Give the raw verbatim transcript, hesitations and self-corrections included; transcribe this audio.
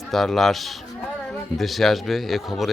তার লাশ দেশে আসবে এ খবরে।